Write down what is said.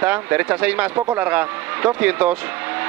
Derecha 6 más, poco larga, 200.